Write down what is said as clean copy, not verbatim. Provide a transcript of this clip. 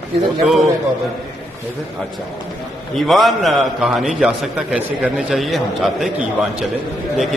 वो तो अच्छा, ईवान कहा नहीं जा सकता कैसे करने चाहिए। हम चाहते हैं कि ईवान चले, लेकिन।